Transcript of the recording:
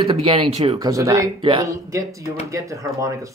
At the beginning too, because of that. Yeah. You will get the harmonicas.